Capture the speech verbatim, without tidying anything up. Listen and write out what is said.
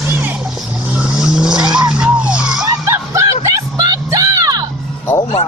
What the fuck? That's fucked up! Oh my.